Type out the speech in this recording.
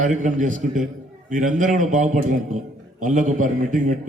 కార్యక్రమం చేసుకుంటే మీరందరూ కూడా బాగుపడరు అనుకో. మళ్ళీ ఒక మీటింగ్ పెట్టుకో.